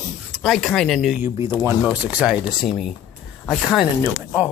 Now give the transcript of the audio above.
I kind of knew you'd be the one most excited to see me. I kind of knew it. Oh.